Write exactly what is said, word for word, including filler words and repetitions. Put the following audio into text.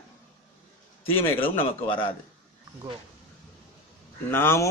தீமைகளும் நமக்கு வராது. Go. நாமும்.